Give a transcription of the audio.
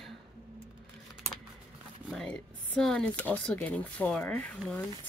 My son is also getting 4. 1,